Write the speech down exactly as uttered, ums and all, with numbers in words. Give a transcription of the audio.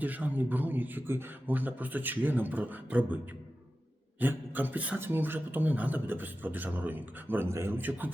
Державний бронік, який можна просто членом про- пробити. Я, компенсацію мені вже потім не треба буде просити про державного броніка. Броніка. Я лучше куплю.